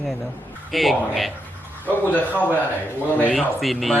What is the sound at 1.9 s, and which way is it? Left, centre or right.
Speech, left.